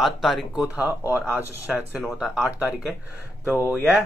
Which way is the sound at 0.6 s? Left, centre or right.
Centre.